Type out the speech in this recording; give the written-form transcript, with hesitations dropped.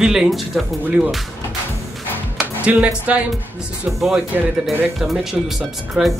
Vile nchi itafunguliwa. Till next time, this is your boy Kiarie the director. Make sure you subscribe.